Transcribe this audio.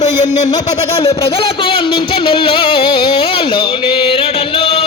ఎన్నెన్నో పథకాలు ప్రజలకు అందించనల్లో. నేరడల్లో.